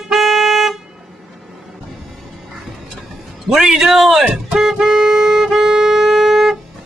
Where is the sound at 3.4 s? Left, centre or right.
Centre.